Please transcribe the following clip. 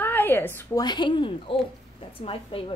Swing. Oh, that's my favorite.